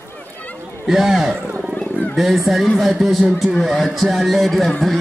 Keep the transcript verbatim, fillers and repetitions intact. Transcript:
Yeah, there is an invitation to uh, chair lady of Budi.